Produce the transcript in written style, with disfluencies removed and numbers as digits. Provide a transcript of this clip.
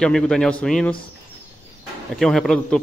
Aqui é o amigo Daniel Suínos. Aqui é um reprodutor.